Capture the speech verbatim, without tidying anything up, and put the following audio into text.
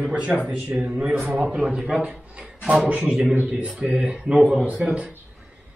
După ceas, deci noi l-am luat l-am închegat, patruzeci și cinci de minute, este nouă fără un sfert.